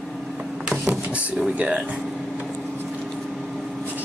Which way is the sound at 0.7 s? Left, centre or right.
Centre.